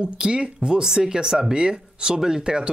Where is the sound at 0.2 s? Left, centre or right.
Right.